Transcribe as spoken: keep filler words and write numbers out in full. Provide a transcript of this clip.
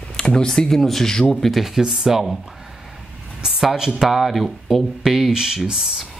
Nos signos de Júpiter, que são Sagitário ou Peixes,